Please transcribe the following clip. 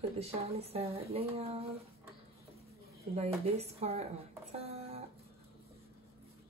Put the shiny side down. Lay this part on top.